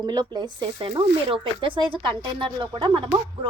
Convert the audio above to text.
భూమిలో ప్లేస్ చేశాను. మీరు పెద్ద సైజు కంటైనర్లో కూడా మనము గ్రో